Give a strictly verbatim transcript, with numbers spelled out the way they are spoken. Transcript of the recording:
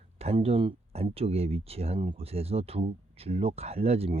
단전 안쪽에 위치한 곳에서 두 줄로 갈라집니다.